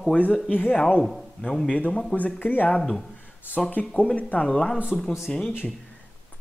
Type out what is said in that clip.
Coisa irreal, né? O medo é uma coisa criado. Só que como ele está lá no subconsciente,